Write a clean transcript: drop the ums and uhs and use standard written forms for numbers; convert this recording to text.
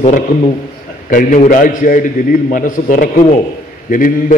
തുറക്കുന്നു. കഴിഞ്ഞ ഒരാഴ്ചയായിട്ട് ജലീൽ മനസ്സ് തുറക്കുമോ? ജലീലിന്റെ